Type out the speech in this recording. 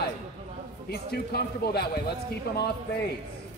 He's too comfortable that way. Let's keep him off base.